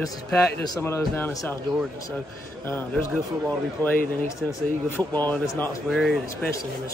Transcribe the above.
Just as packed as some of those down in South Georgia. So there's good football to be played in East Tennessee, good football in this Knoxville area, especially in this